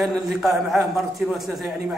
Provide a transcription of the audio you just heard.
اللقاء معاه مرتين وثلاثة يعني.